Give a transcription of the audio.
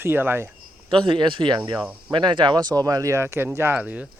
อะไร ก็คือ SP อย่างเดียว ไม่แน่ใจว่าโซมาเลียเคนยาหรือ